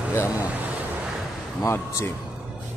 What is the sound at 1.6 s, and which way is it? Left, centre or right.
Speech, left.